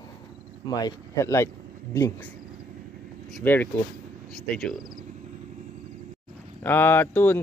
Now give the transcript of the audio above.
My headlight blinks. It's very cool. Stay tuned. Tun.